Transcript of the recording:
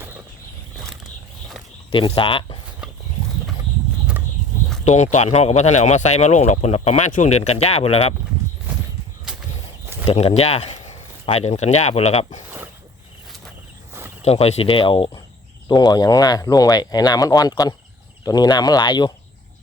เต็มสา ตรงตอนห้องกับว่าท่านไหนเอามาใส่มาลงดอกพุ่นน่ะประมาณช่วงเดือนกันยาพุ่นแหละครับ เดือนกันยา ปลายเดือนกันยาพุ่นแหละครับ จังค่อยสิได้เอา ตรงเอาหยังมาลงไว้ให้น้ำมันอ่อนก่อน ตัวนี้น้ำมันหลายอยู่